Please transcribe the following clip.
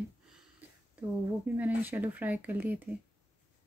तो वो भी मैंने शैलो फ्राई कर लिए थे।